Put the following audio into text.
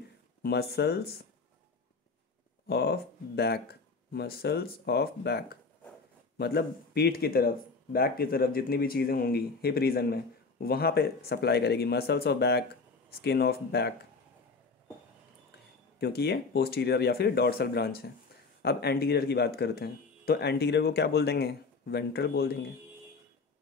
Muscles of back, muscles of back मतलब पीठ की तरफ, बैक की तरफ जितनी भी चीज़ें होंगी हिप रीजन में, वहाँ पे सप्लाई करेगी। Muscles of back, skin of back, क्योंकि ये पोस्टीरियर या फिर डॉर्सल ब्रांच है। अब एंटीरियर की बात करते हैं, तो एंटीरियर को क्या बोल देंगे? वेंट्रल बोल देंगे।